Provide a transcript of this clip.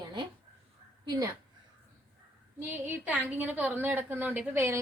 പിന്നെ ഇനി ഈ ടാങ്ക് ഇങ്ങനെ തുറന്ന് കിടക്കുന്നതുകൊണ്ട് ഇപ്പൊ വേനൽ